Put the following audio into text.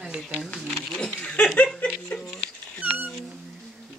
Una letanía.